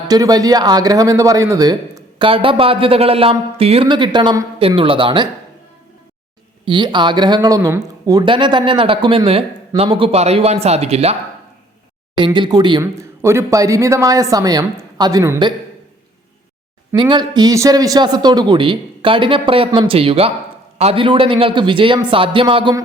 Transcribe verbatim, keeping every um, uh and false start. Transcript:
മറ്റൊരു വലിയ ആഗ്രഹമെന്ന് പറയുന്നത് കടബാധ്യതകളെല്ലാം തീർന്നു കിട്ടണം എന്നുള്ളതാണ്. ഈ ആഗ്രഹങ്ങളൊന്നും ഉടനെ തന്നെ നടക്കുമെന്ന് നമുക്ക് പറയുവാൻ സാധിക്കില്ല. എങ്കിൽ കൂടിയും ഒരു പരിമിതമായ സമയം അതിനുണ്ട്. നിങ്ങൾ ഈശ്വരവിശ്വാസത്തോടുകൂടി കഠിന പ്രയത്നം ചെയ്യുക. അതിലൂടെ നിങ്ങൾക്ക് വിജയം സാധ്യമാകും.